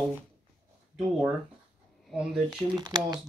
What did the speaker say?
Door on the ChillyClaws